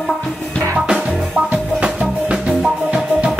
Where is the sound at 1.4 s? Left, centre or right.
Centre.